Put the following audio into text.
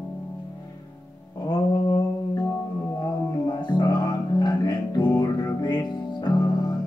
Olla mä saan hänen turvissaan.